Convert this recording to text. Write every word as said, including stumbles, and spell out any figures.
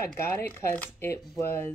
I got it 'cause it was